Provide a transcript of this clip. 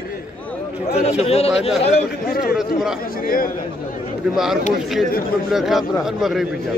كي تشوفوا معنا حنا في خميس ولاد مراح اللي ما عرفوش كاين في المملكة المغربية.